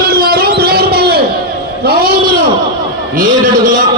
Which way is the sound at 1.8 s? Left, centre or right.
Right.